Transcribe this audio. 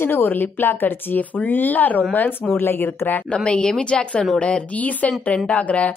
ஒரு லிப்லாக் அடிச்சு ஃபுல்லா ரொமான்ஸ் மூட்ல இருக்கிற நம்ம எமி ஜாக்சனோட ரீசன்ட் ட்ரெண்ட் ஆகுற.